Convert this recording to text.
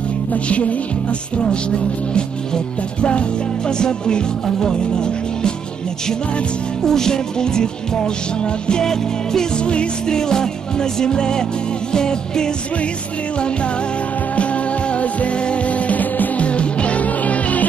Ночей острожных. Вот тогда, позабыв о войнах, начинать уже будет можно век без выстрела на земле, век без выстрела на земле.